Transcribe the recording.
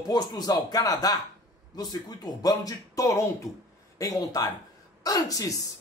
Opostos ao Canadá, no circuito urbano de Toronto, em Ontário. Antes